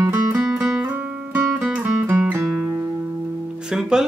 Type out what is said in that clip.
Simple.